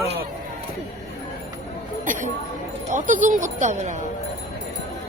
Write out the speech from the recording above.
অত জুম করতে হবে না।